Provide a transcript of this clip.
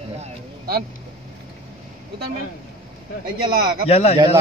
ตัน คุณตันไหม ไปยะลาครับ ยะลา ยะลา.